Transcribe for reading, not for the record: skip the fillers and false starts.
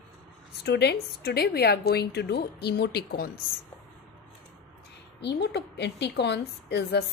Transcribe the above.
Students, today we are going to do emoticons. Emoticons is a